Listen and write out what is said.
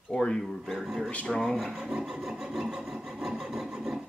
Or you were very, very strong.